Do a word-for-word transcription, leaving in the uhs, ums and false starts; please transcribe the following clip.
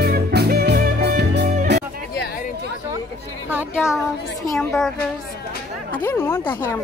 Yeah, I didn't think she, Hot dogs, hamburgers. I didn't want the hamburger.